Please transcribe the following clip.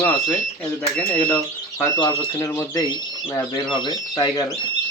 আছে, এই যে দেখেন, এগুলো হয়তো অল্পক্ষণের মধ্যেই বের হবে টাইগার।